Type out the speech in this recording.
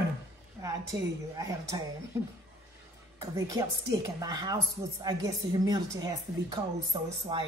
I tell you, I had a time. Because they kept sticking. My house was, I guess the humidity has to be cold, so it's like